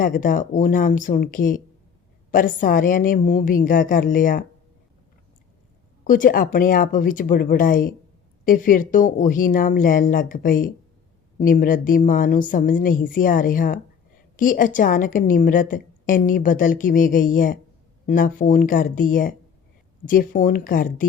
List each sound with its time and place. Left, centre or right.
0.0 s a woman's voice: left
6.1 s a woman's voice: left